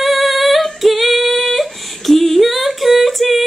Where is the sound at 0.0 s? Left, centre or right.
Centre.